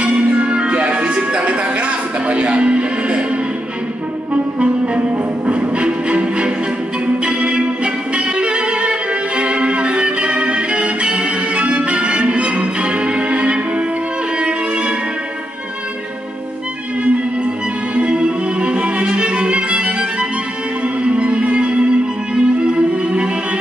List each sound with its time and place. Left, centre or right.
0.0 s music: right
4.3 s clarinet: right
5.5 s music: right
14.4 s violin: centre
17.9 s violin: right
21.0 s music: right